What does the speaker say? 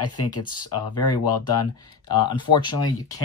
I think it's very well done. Unfortunately, you can't.